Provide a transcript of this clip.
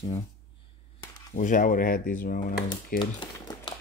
You know, wish I would have had these around when I was a kid.